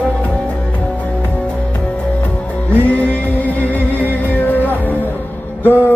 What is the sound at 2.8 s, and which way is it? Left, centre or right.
Music, left.